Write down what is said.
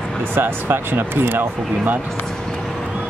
The satisfaction of peeling that off will be mad.